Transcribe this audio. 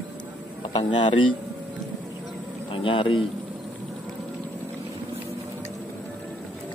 Patang nyari. Patang nyari.